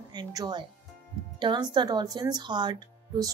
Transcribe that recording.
and joy, turns the dolphin's heart to